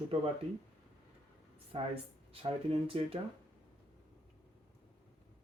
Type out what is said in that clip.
ছোটো বাটি, সাইজ 3.5 ইঞ্চি এটা।